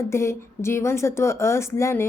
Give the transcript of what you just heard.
मध्ये जीवनसत्व अ असल्याने.